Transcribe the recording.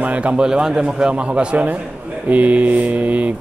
En el campo de Levante hemos creado más ocasiones y